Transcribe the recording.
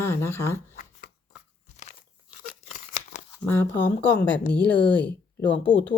นะคะ มาพร้อมกล่องแบบนี้เลย หลวงปู่ทวด